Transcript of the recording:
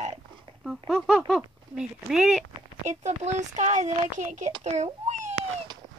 Oh, oh, oh, oh. Made it, I made it. It's a blue sky that I can't get through. Whee!